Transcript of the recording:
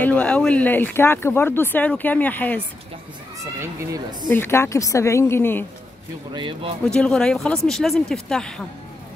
حلو قوي. الكعك برضو سعره كام يا حازم؟ الكحك 70 جنيه بس. الكعك ب 70 جنيه. في غريبة. ودي الغريبة خلاص مش لازم تفتحها.